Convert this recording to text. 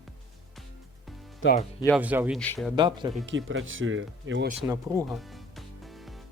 Так, я взяв інший адаптер, який працює. І ось напруга.